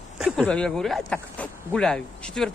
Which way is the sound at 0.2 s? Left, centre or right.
Centre.